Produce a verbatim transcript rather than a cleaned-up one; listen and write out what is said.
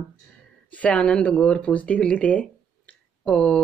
से आनंद गौर पूछती हुई थे। और।